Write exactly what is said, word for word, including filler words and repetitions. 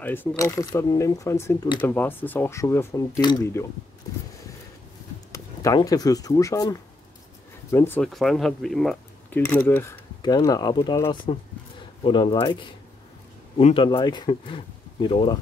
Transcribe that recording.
Eisen drauf, was da daneben gefallen sind. Und dann war es das auch schon wieder von dem Video. Danke fürs Zuschauen. Wenn es euch gefallen hat, wie immer, gilt natürlich gerne ein Abo da lassen oder ein Like. Und ein Like. Nicht oder.